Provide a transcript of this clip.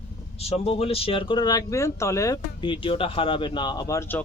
সম্ভব হলে শেয়ার করে রাখবেন, তাহলে ভিডিওটা হারাবে না। আবার।